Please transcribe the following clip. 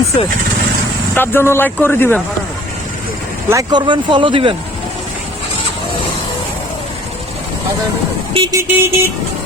তার জন্য লাইক করে দিবেন, লাইক করবেন, ফলো দিবেন।